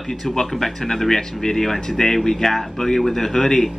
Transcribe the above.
YouTube, welcome back to another reaction video, and today we got Boogie with a Hoodie.